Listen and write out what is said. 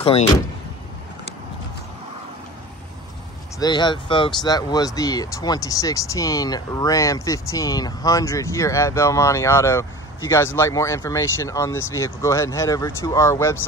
Clean. So there you have it, folks. That was the 2016 Ram 1500 here at Belmonte Auto. If you guys would like more information on this vehicle, go ahead and head over to our website.